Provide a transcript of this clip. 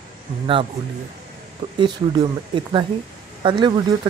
ना भूलिए। तो इस वीडियो में इतना ही, अगले वीडियो तक।